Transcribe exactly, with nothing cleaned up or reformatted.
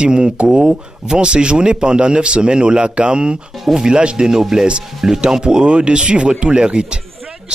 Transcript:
Munko vont séjourner pendant neuf semaines au Lakam, au village de noblesse. Le temps pour eux de suivre tous les rites.